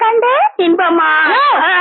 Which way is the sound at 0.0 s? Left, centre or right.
Centre.